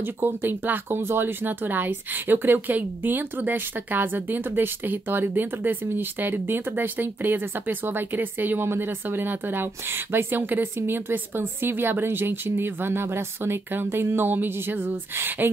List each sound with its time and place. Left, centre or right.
0.0 s speech: right